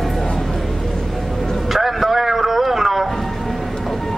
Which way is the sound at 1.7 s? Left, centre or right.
Centre.